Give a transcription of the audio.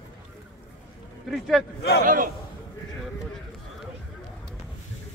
3-4. Bravo!